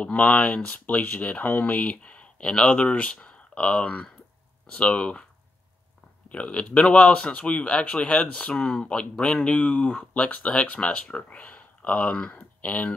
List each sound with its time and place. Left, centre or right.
0.0 s speech: left
6.2 s speech: centre